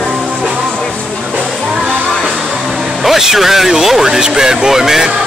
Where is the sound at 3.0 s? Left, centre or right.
Centre.